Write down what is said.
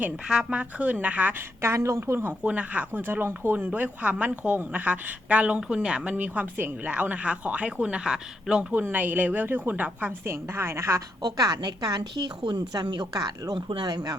เห็นภาพมากขึ้นนะคะ การลงทุนของคุณนะคะ คุณจะลงทุนด้วยความมั่นคงนะคะ การลงทุนเนี่ยมันมีความเสี่ยงอยู่แล้วนะคะ ขอให้คุณนะคะ ลงทุนในเลเวลที่คุณรับความเสี่ยงได้นะคะ โอกาสในการที่คุณจะมีโอกาสลงทุนอะไร